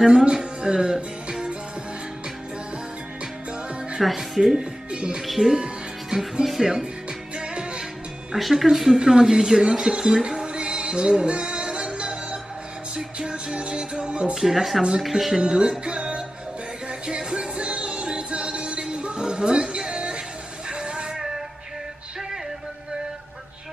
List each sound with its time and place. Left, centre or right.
0.2 s speech: right
0.9 s music: centre
4.0 s speech: centre
4.6 s speech: right
5.4 s speech: right
6.4 s speech: centre
8.4 s a woman's voice: centre; by 10.4 s right
10.4 s music: right
14.3 s speech: centre
15.3 s music: right
17.2 s music: right
20.7 s a sound: right